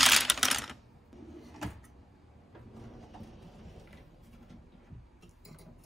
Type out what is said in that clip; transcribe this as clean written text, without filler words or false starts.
(no speech)